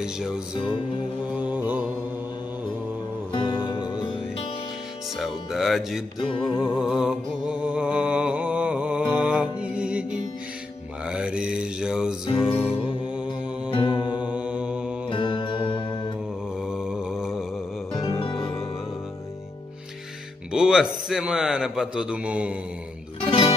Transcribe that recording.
Mareja os oi, saudade dói, mareja os oi. Boa semana pra todo mundo.